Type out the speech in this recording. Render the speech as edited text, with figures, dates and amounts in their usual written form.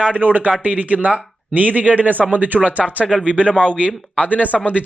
വയനാടിനോട് കാട്ടിയിരിക്കുന്ന നീതികേടിനെ സംബന്ധിച്ചുള്ള ചർച്ചകൾ വിപുലമാവുകയും അതിനെ സംബന്ധിച്ച്.